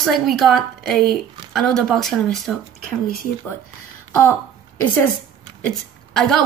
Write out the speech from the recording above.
Like we got a, I know the box kind of messed up, you can't really see it, but it says I got.